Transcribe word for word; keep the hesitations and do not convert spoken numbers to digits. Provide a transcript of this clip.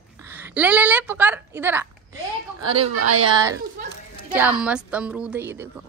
ले ले ले पकड़, इधर आ। अरे वाह यार, क्या मस्त अमरूद है ये देखो।